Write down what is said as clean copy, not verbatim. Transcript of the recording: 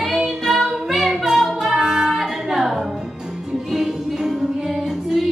Ain't no river wide enough to keep me from getting to